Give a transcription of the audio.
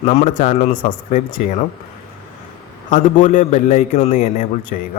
നമ്മുടെ ചാനലൊന്ന് സബ്സ്ക്രൈബ് ചെയ്യണം. അതുപോലെ ബെല്ലൈക്കൺ ഒന്ന് എനേബിൾ ചെയ്യുക.